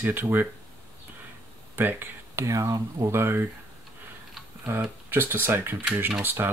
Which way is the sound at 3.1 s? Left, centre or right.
Right.